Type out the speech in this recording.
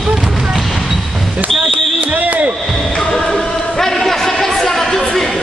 C'est ça, Kevin, allez. Allez les gars, chacun le sien là tout de suite.